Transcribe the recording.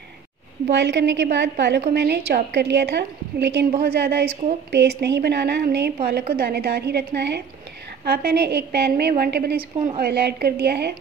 Boil करने के बाद पालक को मैंने चॉप कर लिया था, लेकिन बहुत ज़्यादा इसको पेस्ट नहीं बनाना, हमने पालक को दानेदार ही रखना है। अब मैंने एक पैन में 1 table spoon oil add कर दिया है।